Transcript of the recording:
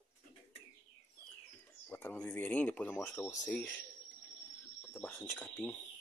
Botar no viveirinho, depois eu mostro pra vocês. Botar bastante capim.